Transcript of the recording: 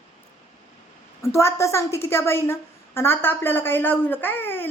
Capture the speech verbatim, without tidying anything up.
तू आत्ता सांगते की त्या बाईनं आणि आता आपल्याला काही लावलं काय.